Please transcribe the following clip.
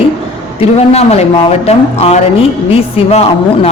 Tiruvannamalai மாவட்டம் Arani we. Siva Ammu.